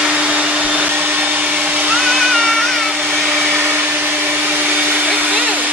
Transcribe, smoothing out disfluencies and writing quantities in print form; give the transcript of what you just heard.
Where's Boo?